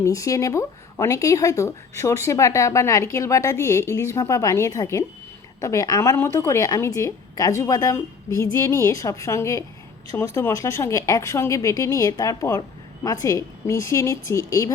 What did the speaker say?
মিশিয়ে নেব। অনেকেই হয়তো সর্ষে বাটা বা নারকেল বাটা দিয়ে ইলিশ ভাপা বানিয়ে থাকেন, তবে আমার মতো করে আমি যে কাজু বাদাম ভিজিয়ে নিয়ে সব সঙ্গে সমস্ত মশলার সঙ্গে একসঙ্গে বেটে নিয়ে তারপর মাছে মিশিয়ে নিচ্ছি। এইভাবে।